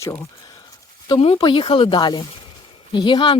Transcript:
Тому поїхали далі. Гігант.